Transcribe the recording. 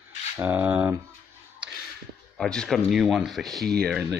I just got a new one for here in the